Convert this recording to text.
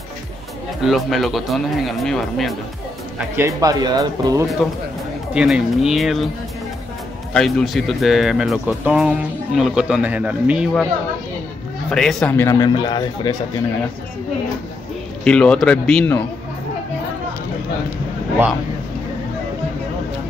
Los melocotones en almíbar, miren. Aquí hay variedad de productos. Tienen miel, hay dulcitos de melocotón, melocotones en almíbar, fresas, mira, mermelada de fresas tienen allá. Y lo otro es vino. Wow.